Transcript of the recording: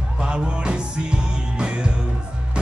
But what he sees.